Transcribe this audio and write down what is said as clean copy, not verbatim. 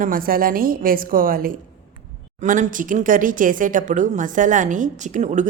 మసాలాని వేసుకోవాలి. మనం చికెన్ కర్రీ చేసేటప్పుడు మసాలాని చికెన్ ఉడుకు.